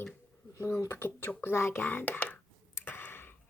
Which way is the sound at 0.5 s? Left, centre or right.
Left.